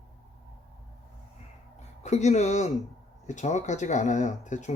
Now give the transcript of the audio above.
크기는 정확하지가 않아요. 대충.